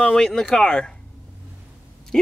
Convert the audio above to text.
On, wait in the car.